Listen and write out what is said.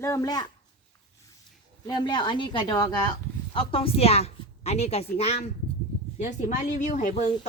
เริ่มแล้ว เริ่มแล้ว อันนี้ก็ดอกอะออกตองเซีย อันนี้ก็สิงาม เดี๋ยวสิมารีวิวให้เบิ่ง